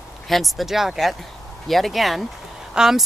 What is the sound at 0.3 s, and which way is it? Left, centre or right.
Speech, centre.